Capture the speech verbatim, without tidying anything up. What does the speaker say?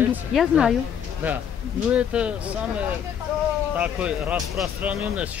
Я знаю. Да. Ну, это самое такое распространенность.